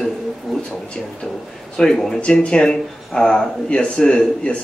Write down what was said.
无从监督。所以我们今天也是。